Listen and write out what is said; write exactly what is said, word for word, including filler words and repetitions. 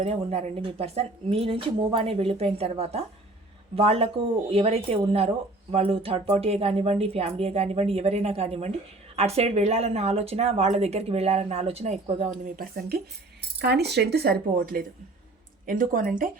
ఉన్నారండి మీ పర్సన్. మీ నుంచి మూవ్ అనే వెళ్ళిపోయిన తర్వాత వాళ్లకు ఎవరైతే ఉన్నారో వాళ్ళు థర్డ్ పార్టీయే కానివ్వండి, ఫ్యామిలీయే కానివ్వండి, ఎవరైనా కానివ్వండి, అటు సైడ్ వెళ్ళాలన్న ఆలోచన, వాళ్ళ దగ్గరికి వెళ్ళాలన్న ఆలోచన ఎక్కువగా ఉంది మీ పర్సన్కి. కానీ స్ట్రెంత్ సరిపోవట్లేదు. ఎందుకు అనంటే.